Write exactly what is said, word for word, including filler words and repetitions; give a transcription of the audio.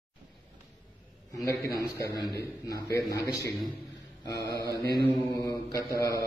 అందరికీ నమస్కారం అండి. నా పేరు నాగశ్రీను. ఆ, నేను గత